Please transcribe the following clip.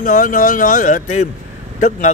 Nhói nhói nhói ở tim, tức ngực.